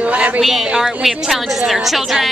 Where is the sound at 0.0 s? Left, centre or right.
Right.